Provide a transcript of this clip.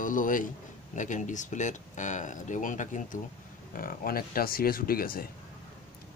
হলো এই দেখেন, ডিসপ্লের রেবনটা কিন্তু অনেকটা ছিঁড়ে ছুটে গেছে।